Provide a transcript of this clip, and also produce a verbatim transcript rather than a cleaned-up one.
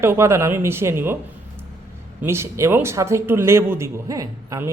উপাদান আমি মিশিয়ে নিব, মিশিয়ে এবং সাথে একটু লেবু দিব। হ্যাঁ, আমি।